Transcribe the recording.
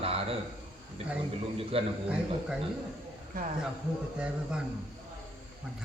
ดาเด้อเป็นคนเป็นรวมอยู่เขื่อนนะภู ไกลก็ไกล ค่ะ จากภูกระแตไปบ้าน มัน